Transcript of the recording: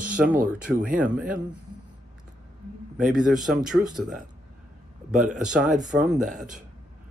Similar to him, and maybe there's some truth to that. But aside from that,